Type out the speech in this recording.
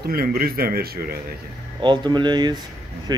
6 million 100 dan berishaveradi aka. 6 million 100. Shu.